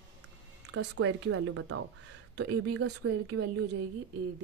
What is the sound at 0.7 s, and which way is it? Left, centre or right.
Speech, right.